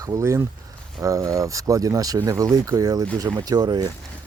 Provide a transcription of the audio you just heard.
Хвилин в складі нашої невеликої, але дуже матьорої.